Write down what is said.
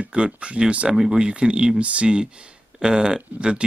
Good produced amiibo. You can even see the